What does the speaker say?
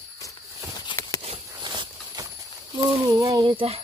หมู่นี่ใหญ่อยู่จ้ะ